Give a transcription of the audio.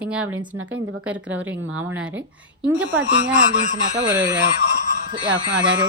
அப்படின்னு சொன்னாக்கா இந்த பக்கம் இருக்கிறவர் எங்கள் மாமனார். இங்கே பார்த்தீங்க அப்படின்னு சொன்னாக்கா ஒரு அதாவது.